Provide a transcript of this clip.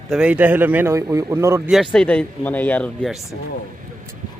তবে এইটা হলো মেন, ওই অন্য রোড দিয়ে আসছে, এটাই মানে ইয়ার রোড দিয়ে আসছে।